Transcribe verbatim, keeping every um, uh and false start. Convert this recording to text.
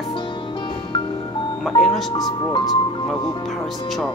My English is fluent, my willpower is strong.